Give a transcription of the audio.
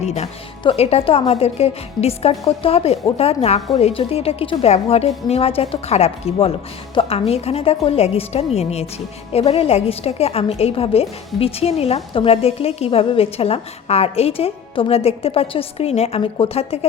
না। তো এটা তো আমাদেরকে ডিসকার্ড করতে হবে, ওটা না করে যদি এটা কিছু ব্যবহারে নেওয়া যায় তো খারাপ কি বলো? তো আমি এখানে দেখো লেগিংসটা নিয়ে নিয়েছি। এবারে লেগিংসটাকে আমি এইভাবে বিছিয়ে নিলাম, তোমরা দেখলে কিভাবে বেছালাম। আর এই যে তোমরা দেখতে পাচ্ছ স্ক্রিনে আমি কোথা থেকে